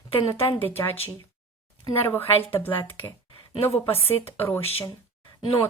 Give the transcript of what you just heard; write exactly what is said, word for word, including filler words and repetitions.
Тенотен дитячий, Нервохель таблетки, Новопасит розчин.